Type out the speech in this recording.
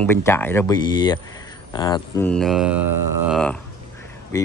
Bên trại rồi bị.